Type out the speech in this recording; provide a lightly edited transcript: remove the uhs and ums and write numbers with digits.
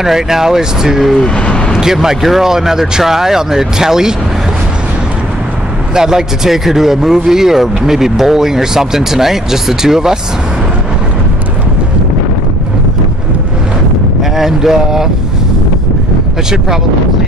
Right now is to give my girl another try on the telly. I'd like to take her to a movie or maybe bowling or something tonight, just the two of us. And I should probably clean